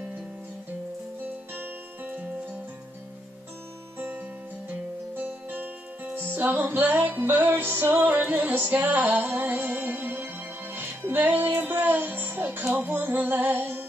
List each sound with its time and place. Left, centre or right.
1.5 s music: right
5.1 s music: right